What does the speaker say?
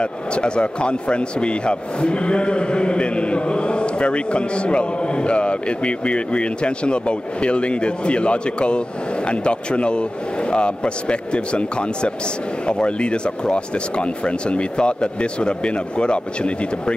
As a conference, we have been very we're intentional about building the theological and doctrinal perspectives and concepts of our leaders across this conference, and we thought that this would have been a good opportunity to bring